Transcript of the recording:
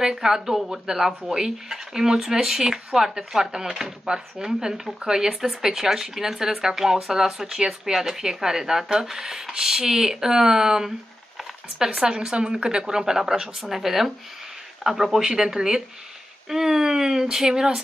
Cadouri de la voi. Îi mulțumesc și foarte, foarte mult pentru parfum, pentru că este special și bineînțeles că acum o să-l asociez cu ea de fiecare dată și sper să ajung să mănânc cât de curând pe la Brașov să ne vedem. Apropo și de întâlniri. Ce miroase.